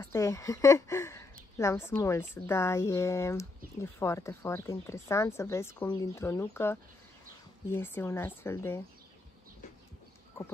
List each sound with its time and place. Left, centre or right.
0.0 s speech: centre